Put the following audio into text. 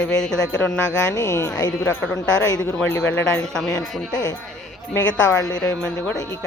వేదిక దగ్గర ఉన్నా కానీ ఐదుగురు అక్కడ ఉంటారు, ఐదుగురు మళ్ళీ వెళ్ళడానికి సమయం అనుకుంటే మిగతా వాళ్ళు 20 మంది కూడా ఈ.